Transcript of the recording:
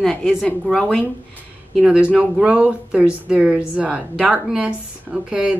That isn't growing. You know, there's no growth, there's darkness, okay?